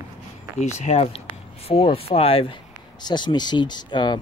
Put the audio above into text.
These have 4 or 5 sesame seeds.